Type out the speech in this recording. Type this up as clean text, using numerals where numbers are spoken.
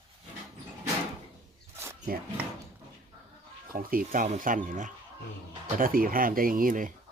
เนี่ย ของ49มันสั้นเห็นไหม แต่ถ้า45มันจะอย่างนี้เลย